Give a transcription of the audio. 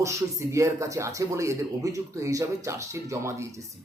অবশ্যই সিবিআইয়ের কাছে আছে বলে এদের অভিযুক্ত হিসাবে চার্জশিট জমা দিয়েছে সিবিআই।